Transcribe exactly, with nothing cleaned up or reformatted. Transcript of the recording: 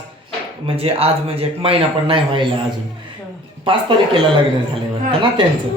म्हणजे आज म्हणजे एक महिना पण नाही व्हायला अजून, पाच तारखेला लग्न झाले वाटतं ना त्यांचं.